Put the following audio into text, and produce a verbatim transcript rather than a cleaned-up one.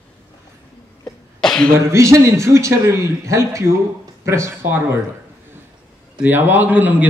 Your vision in future will help you press forward. ಇದು ಯಾವಾಗಲೂ ನಮಗೆ.